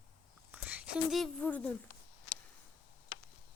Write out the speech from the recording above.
Şimdi vurdum.